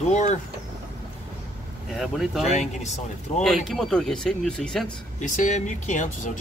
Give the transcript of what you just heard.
É bonitão. Já é ignição eletrônica. É, que motor que é esse aí? 1600? Esse aí é 1500, é o